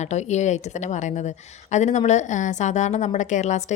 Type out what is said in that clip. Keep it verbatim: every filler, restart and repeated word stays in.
കേട്ടോ ഈ ഒരു ഐറ്റത്തിന് പറയുന്നത്. അതിന് നമ്മൾ സാധാരണ നമ്മുടെ കേരള സ്റ്റൈൽ.